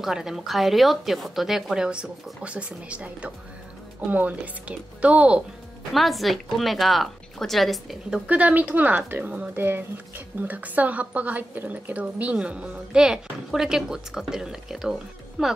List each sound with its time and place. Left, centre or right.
0.0 s a woman's voice: centre
5.9 s speech: centre
8.3 s a woman's voice: centre